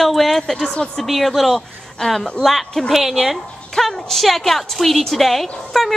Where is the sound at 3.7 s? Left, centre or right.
Centre.